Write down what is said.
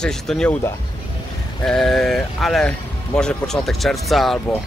Się to nie uda. Ale może początek czerwca albo.